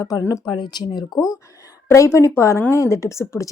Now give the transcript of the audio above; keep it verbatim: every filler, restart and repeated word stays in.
பளபளன்னு பளிச்சுன்னு இருக்கும். ட்ரை பண்ணி பாருங்கள். இந்த டிப்ஸ் பிடிச்சி.